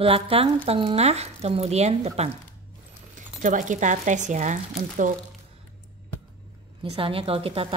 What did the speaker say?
Belakang, tengah, kemudian depan. Coba kita tes ya, untuk misalnya kalau kita